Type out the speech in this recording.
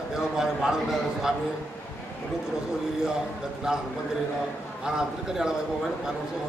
தேவபார பாலகண்டார சுவாமி 91 வருஷம் வீரியோ நான் ಬಂದಿರೀನೋ. ஆனால் திருக்கல்யாண வைபவம் 10 வருஷம்.